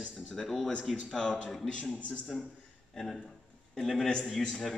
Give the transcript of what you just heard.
System. So that always gives power to ignition system, and it eliminates the use of having